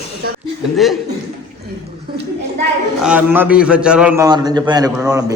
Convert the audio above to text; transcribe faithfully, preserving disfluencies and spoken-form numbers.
എന്ത്? ആ, അമ്മ ബീഫ് അച്ചാർ വിളമ്പാൻ പറഞ്ഞിട്ട് പേനെ കൂടെ വിളമ്പി.